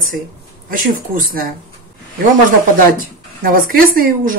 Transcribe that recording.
Очень вкусное. Его можно подать на воскресный ужин.